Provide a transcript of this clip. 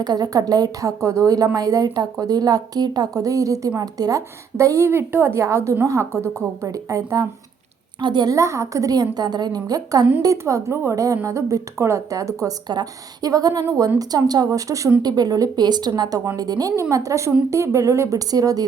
ಬೇಕಾದರೆ ಕಡಲೆ ಹಿಟ್ಟು ಹಾಕೋದು, ಇಲ್ಲ ಮೈದಾ ಹಿಟ್ಟು ಹಾಕೋದು, ಇಲ್ಲ ಅಕ್ಕಿ ಹಿಟ್ಟು ಹಾಕೋದು, ಈ ರೀತಿ ಮಾಡ್ತೀರಾ. ದಯವಿಟ್ಟು ಅದು ಯಾವುದನ್ನು ಹಾಕೋದಕ್ಕೆ ಹೋಗಬೇಡಿ, ಆಯಿತಾ? ಅದೆಲ್ಲ ಹಾಕಿದ್ರಿ ಅಂತಂದರೆ ನಿಮಗೆ ಖಂಡಿತವಾಗ್ಲೂ ವಡೆ ಅನ್ನೋದು ಬಿಟ್ಕೊಳ್ಳುತ್ತೆ. ಅದಕ್ಕೋಸ್ಕರ ಇವಾಗ ನಾನು 1 ಚಮಚ ಆಗುವಷ್ಟು ಶುಂಠಿ ಬೆಳ್ಳುಳ್ಳಿ ಪೇಸ್ಟನ್ನು ತೊಗೊಂಡಿದ್ದೀನಿ. ನಿಮ್ಮ ಹತ್ರ ಶುಂಠಿ ಬೆಳ್ಳುಳ್ಳಿ ಬಿಡಿಸಿರೋದು.